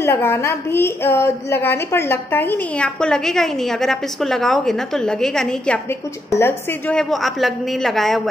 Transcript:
लगाना भी लगाने पर लगता ही नहीं है, आपको लगेगा ही नहीं। अगर आप इसको लगाओगे ना तो लगेगा नहीं कि आपने कुछ अलग से जो है वो आप लगने लगाया हुआ।